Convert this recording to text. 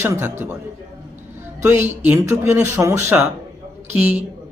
থাকতে পারে। তো এই এন্ট্রোপিয়নের সমস্যা কি?